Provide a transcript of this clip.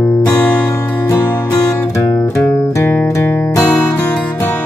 (no speech)